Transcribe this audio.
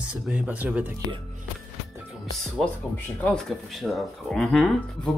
Sobie chyba zrobię taką słodką przekąskę po śniadanku. W